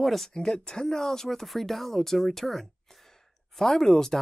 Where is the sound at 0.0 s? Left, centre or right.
Centre.